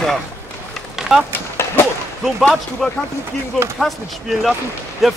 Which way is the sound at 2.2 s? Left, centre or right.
Centre.